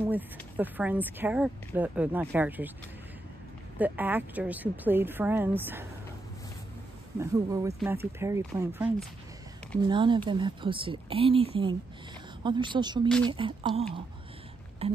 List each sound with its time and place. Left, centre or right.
0.1 s speech: centre
3.7 s speech: centre
7.2 s speech: centre